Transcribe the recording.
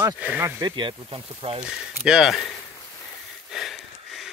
But not bit yet, which I'm surprised. Yeah.